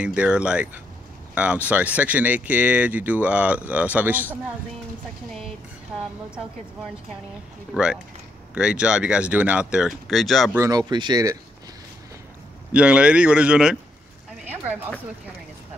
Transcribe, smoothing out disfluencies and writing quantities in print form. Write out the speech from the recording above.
They're like, sorry, Section 8 kids. You do Salvation. Low-income housing, Section 8, Motel Kids of Orange County. We do Right. Great job you guys are doing out there. Great job, Bruno. Appreciate it. Young lady, what is your name? I'm Amber. I'm also with Caterina's Club.